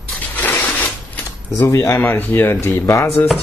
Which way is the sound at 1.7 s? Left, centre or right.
Left.